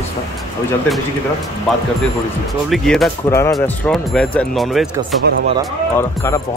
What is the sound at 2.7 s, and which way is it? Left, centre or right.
Speech, centre.